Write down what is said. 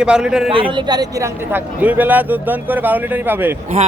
12 লিটারের 12 লিটারের গ্যারান্টি থাকবে। দুই বেলা দুধ দহন করে 12 লিটারই পাবে। হ্যাঁ।